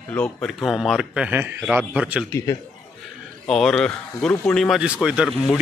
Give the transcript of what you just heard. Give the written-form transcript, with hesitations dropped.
लोग परिक्रमा मार्ग पे हैं, रात भर चलती है। और गुरु पूर्णिमा जिसको इधर।